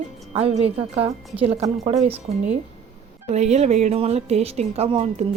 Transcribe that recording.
అవి వేగాక జీలకర్రను కూడా వేసుకోండి. రొయ్యలు వేయడం వల్ల టేస్ట్ ఇంకా బాగుంటుంది.